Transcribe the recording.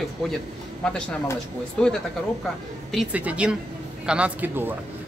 Входит маточное молочко. И стоит эта коробка 31 канадский доллар.